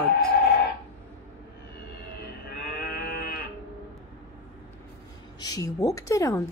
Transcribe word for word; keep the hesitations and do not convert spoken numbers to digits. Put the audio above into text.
She walked around.